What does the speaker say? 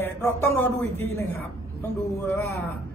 เราต้องรอดูอีกทีหนึ่งครับ ต้องดูว่า